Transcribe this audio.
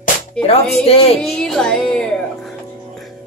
Get off stage. Me laugh.